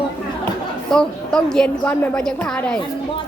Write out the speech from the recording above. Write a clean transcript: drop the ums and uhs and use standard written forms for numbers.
ต้องเย็นก่อนแม่นบ่จังพาได้ อันบ่